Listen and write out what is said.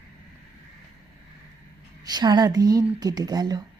সারাদিন কেটে গেল।